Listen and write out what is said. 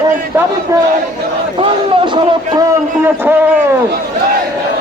দাবিতে পূর্ণ সমর্থন দিয়েছে।